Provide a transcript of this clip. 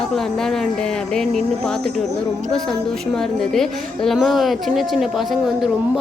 பார்க்கலாம் தான் நான் அப்படியே நின்று பார்த்துட்டு இருந்தோம். ரொம்ப சந்தோஷமாக இருந்தது. அது இல்லாமல் சின்ன சின்ன பசங்க வந்து ரொம்ப.